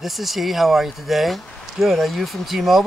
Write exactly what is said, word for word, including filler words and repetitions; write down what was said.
This is he. How are you today? Good. Are you from T-Mobile?